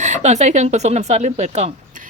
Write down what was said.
ตอนใส่เครื่องผสมน้ำซอสลืมเปิดกล้อง